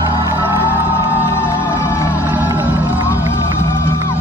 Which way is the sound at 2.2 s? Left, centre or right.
Right.